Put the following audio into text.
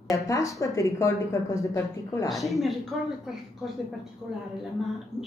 A Pasqua ti ricordi qualcosa di particolare? Sì, mi ricordo qualcosa di particolare, ma.